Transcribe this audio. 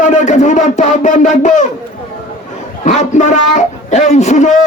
আপনাদের কাছে উদাত্ত আহ্বান রাখবো, আপনারা এই সুযোগ।